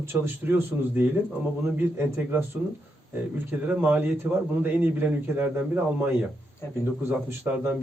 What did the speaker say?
Çalıştırıyorsunuz diyelim ama bunun bir entegrasyonun ülkelere maliyeti var. Bunu da en iyi bilen ülkelerden biri Almanya. 1960'lardan.